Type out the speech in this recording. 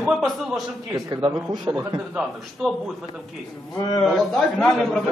Какой посыл в вашем кейсе? Когда вы кушали? Выходных данных. Что будет в этом кейсе? В финальном продукте.